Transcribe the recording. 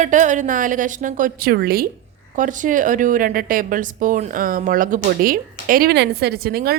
ഒരു 4 കഷ്ണം കൊച്ചുള്ളി, കുറച്ച് ഒരു 2 ടേബിൾ സ്പൂൺ മുളക് പൊടി, എരിവിനനുസരിച്ച്.